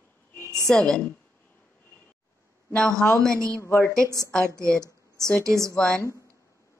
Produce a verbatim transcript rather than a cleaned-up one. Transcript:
seven. Now how many vertex are there? So it is one,